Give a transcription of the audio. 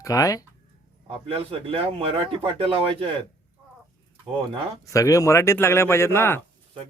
काय? आपल्याला सगळ्या मराठी पाट्या लावायच्या आहेत, हो ना? सगळे मराठीत लागल्या पाहिजेत ना.